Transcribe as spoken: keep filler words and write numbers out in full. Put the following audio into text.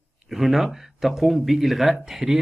هنا تقوم بإلغاء تحرير.